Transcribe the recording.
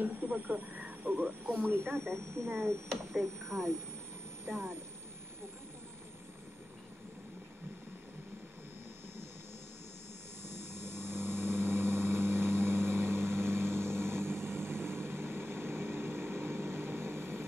Gândiți-vă că comunitatea ține de cald, dar bucata noastră.